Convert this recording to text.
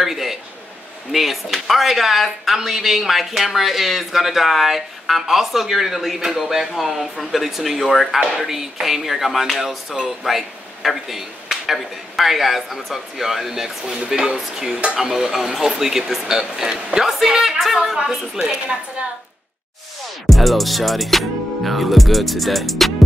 That. Nasty. All right, guys, I'm leaving. My camera is gonna die. I'm also getting ready to leave and go back home from Philly to New York. I literally came here, got my nails towed, like everything. Everything. All right, guys, I'm gonna talk to y'all in the next one. The video's cute. I'm gonna hopefully get this up and y'all see that? Turn around. This is lit. Hello, shawty. You look good today.